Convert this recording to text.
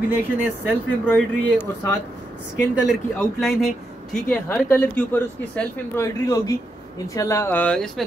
Combination है, self embroidery है और साथ स्किन कलर की आउटलाइन है, ठीक है। हर कलर के ऊपर उसकी सेल्फ एम्ब्रॉयडरी होगी इंशाल्लाह। इसमें।